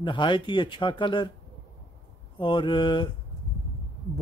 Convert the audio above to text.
नहायत ही अच्छा कलर और।